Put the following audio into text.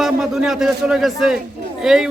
আম্মা দুনিয়া থেকে চলে গেছে। এই।